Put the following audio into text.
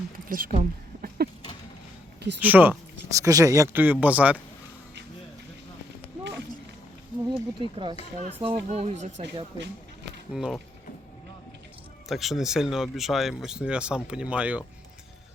По пляшкам. Що? Скажи, як тобі базар? Ну, могло бути і краще, але слава Богу, і за це дякую. Ну. Так що не сильно обіжаємось, ну я сам розумію.